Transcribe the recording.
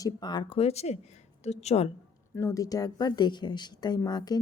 Park হয়েছে, তো চল নদীটা একবার দেখে আসি। তাই মাকে।